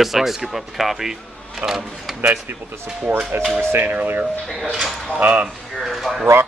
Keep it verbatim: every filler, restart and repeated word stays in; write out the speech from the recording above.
Just like scoop up a copy. Um, nice people to support, as you were saying earlier. Um, Rock.